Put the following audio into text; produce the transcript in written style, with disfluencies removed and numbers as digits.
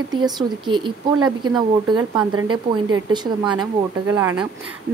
എത്തിയ ശ്രുതിക്ക് ഇപ്പോൾ ലഭിക്കുന്ന വോട്ടുകൾ 12.8% വോട്ടുകളാണ്.